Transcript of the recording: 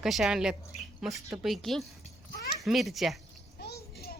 कशा आणल्यात मस्तपैकी मिरच्या.